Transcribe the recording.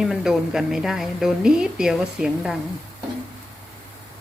มันโดนกันไม่ได้ โดนนิดเดียวก็เสียงดัง